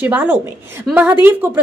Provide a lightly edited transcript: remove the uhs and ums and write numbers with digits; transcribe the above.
शिवालयों में महादेव को।